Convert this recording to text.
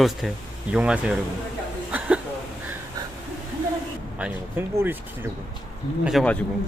호스텔 이용하세요, 여러분. 아니, 뭐 홍보를 시키려고 하셔가지고.